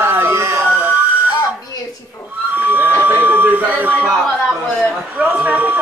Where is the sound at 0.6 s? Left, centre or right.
Right.